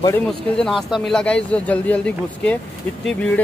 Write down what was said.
बड़ी मुश्किल से नाश्ता मिला गाइस, जल्दी जल्दी घुस के, इतनी भीड़।